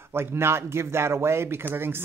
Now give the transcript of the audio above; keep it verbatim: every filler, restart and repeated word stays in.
Like not give that away, because I think